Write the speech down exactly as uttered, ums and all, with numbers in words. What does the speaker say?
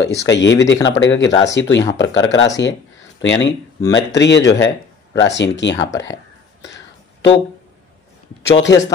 इसका ये भी देखना पड़ेगा कि राशि तो यहाँ पर कर्क राशि है, तो यानी मैत्रीय जो है राशि इनकी यहाँ पर है। तो चौथे स्थान।